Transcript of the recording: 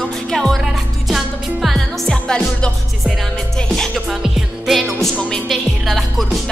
Que ahorrarás tu llanto, mi pana, no seas palurdo. Sinceramente, yo pa' mi gente no busco mentes erradas, corruptas.